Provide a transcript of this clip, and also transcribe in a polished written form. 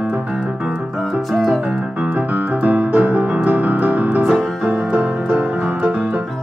Salvo el noche.